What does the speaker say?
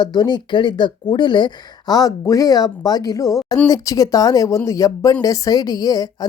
ಧ್ವನಿ ಕೇಳಿದ್ದ ಕೂಡಲೇ ಆ ಗುಹೆಯ ಬಾಗಿಲು ತನ್ನಿಚ್ಛೆಗೆ ತಾನೇ ಒಂದು ಹೆಬ್ಬಂಡೆ ಸೈಡಿಗೆ.